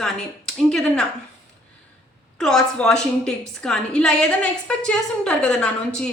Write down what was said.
కానీ, ఇంకేదన్నా clothes washing tips కానీ, ఇలా ఏదైనా ఎక్స్పెక్ట్ చేస్తుంటారు కదా నా నుంచి.